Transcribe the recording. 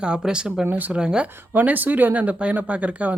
Operation பண்ண சொல்கிறாங்க. உடனே சூர்யா வந்து அந்த பையனை பார்க்கறக்கா.